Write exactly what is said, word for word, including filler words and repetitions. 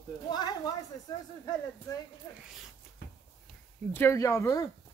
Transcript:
Ouais, ouais, c'est ça, ça, je vais le dire. Quelqu'un qui en veut?